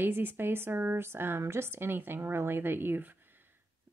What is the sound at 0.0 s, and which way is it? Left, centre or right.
Speech, right.